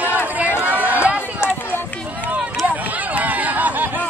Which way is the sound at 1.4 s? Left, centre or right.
Left.